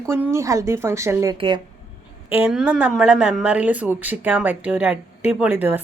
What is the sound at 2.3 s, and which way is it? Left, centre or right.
A woman's voice, centre.